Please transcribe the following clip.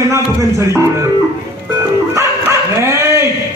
Na bukan sari. Hey!